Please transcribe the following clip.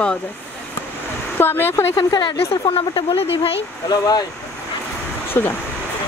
পাওয়া যায়। তো আমি এখন এখানকার অ্যাড্রেসের ফোন নাম্বারটা বলে দিই ভাই। হ্যালো ভাই। সোজা।